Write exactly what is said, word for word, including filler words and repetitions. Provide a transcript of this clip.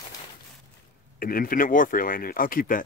An Infinite Warfare lanyard. I'll keep that.